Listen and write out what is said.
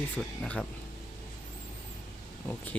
ที่สุดนะครับ โอเค